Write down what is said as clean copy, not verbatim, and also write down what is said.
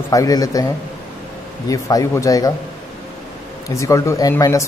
5 ले लेते हैं, ये 5 हो जाएगा, is equal to n minus.